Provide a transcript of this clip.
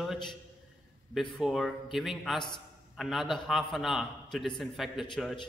Church before giving us another half an hour to disinfect the church.